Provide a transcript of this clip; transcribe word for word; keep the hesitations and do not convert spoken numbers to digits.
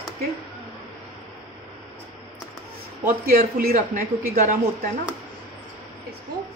Okay, बहुत carefully रखना है क्योंकि गर्म होता है ना। इसको।